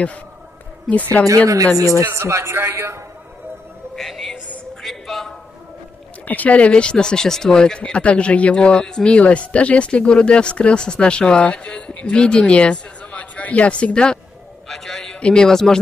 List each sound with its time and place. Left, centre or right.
1.2 s speech: left
1.8 s speech: right
2.1 s a man's voice: right
3.9 s music: centre
4.8 s a sound: centre
6.2 s speech: left; by 9.1 s centre
9.1 s speech: left; by 15.1 s centre
15.1 s speech: left
15.4 s speech: centre